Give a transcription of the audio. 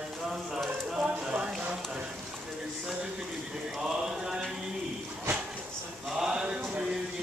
Long life, long life, long life. You're such a you take all the time you need. A lot of tears.